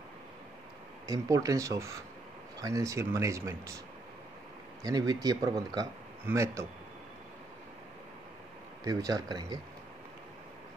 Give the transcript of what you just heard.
Importance of financial management यानी वित्तीय प्रबंध का महत्व पे विचार करेंगे।